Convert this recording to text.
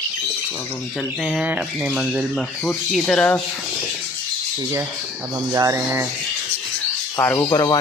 तो अब हम चलते हैं अपने मंजिल मकसूद की तरफ, ठीक है। अब हम जा रहे हैं कार्गो करवाने।